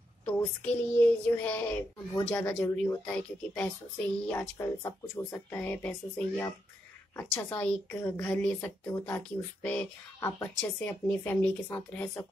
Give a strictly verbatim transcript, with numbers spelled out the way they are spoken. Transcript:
तो उसके लिए जो है बहुत ज़्यादा ज़रूरी होता है, क्योंकि पैसों से ही आजकल सब कुछ हो सकता है। पैसों से ही आप अच्छा सा एक घर ले सकते हो ताकि उस पर आप अच्छे से अपनी फैमिली के साथ रह सको।